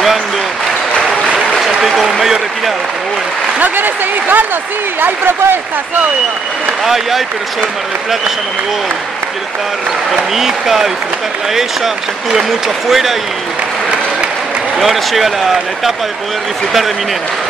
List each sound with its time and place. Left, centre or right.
1.8 s a sound: centre
3.5 s speech: right
5.0 s speech: right
6.8 s speech: centre
10.3 s speech: centre
14.8 s speech: centre